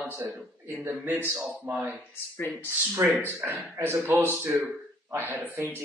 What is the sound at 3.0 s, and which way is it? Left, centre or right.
Speech, right.